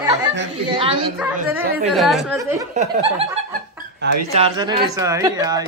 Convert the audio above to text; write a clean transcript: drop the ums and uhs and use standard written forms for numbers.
हामी चारजना रहेछ लास्टमा चाहिँ। हामी चारजना रहेछ है।